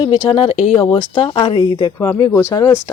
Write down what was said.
বিছানার এই অবস্থা। আর এই দেখো আমি গোছানো।